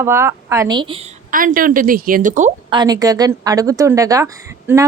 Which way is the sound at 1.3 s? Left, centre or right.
Right.